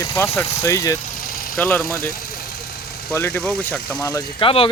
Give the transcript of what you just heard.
65 size आहेत कलरमध्ये. Quality बघू शकता मालाची. का भाव?